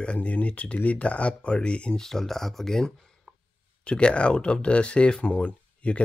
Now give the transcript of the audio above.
And you need to delete the app or reinstall the app again. To get out of the safe mode, you can